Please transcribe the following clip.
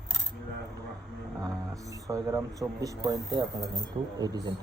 6 গ্রাম 24 পয়েন্টে আপনারা কিন্তু এই ডিজাইনটি।